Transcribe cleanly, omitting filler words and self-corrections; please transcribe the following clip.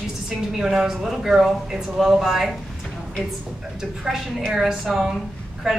Used to sing to me when I was a little girl. It's a lullaby. It's a Depression era song.